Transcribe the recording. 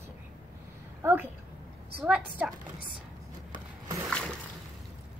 Here. Okay, so let's start this.